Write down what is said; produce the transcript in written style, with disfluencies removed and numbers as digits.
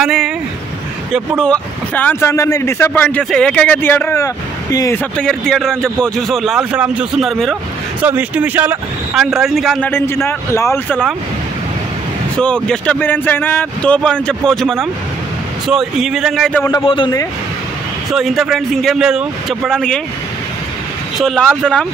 కానీ ఎప్పుడు ఫ్యాన్స్ అందరినీ డిసప్పాయింట్ చేసే ఏకైక థియేటర్ ఈ సప్తగిరి థియేటర్ అని చెప్పుకోవచ్చు. సో లాల్ సలాం చూస్తున్నారు మీరు. సో విష్ణు విశాల్ అండ్ రజనీకాంత్ నటించిన లాల్ సలాం. So guest appearance అయినా తోపు అని చెప్పుకోవచ్చు మనం. సో ఈ విధంగా అయితే ఉండబోతుంది. సో ఇంత ఫ్రెండ్స్, ఇంకేం లేదు చెప్పడానికి. సో లాల్ సలాం.